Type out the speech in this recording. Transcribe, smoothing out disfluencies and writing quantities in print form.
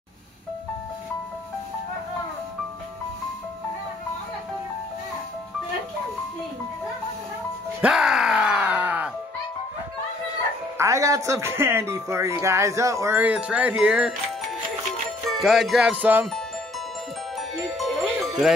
I got some candy for you guys. Don't worry, it's right here. Go ahead and grab some. Did I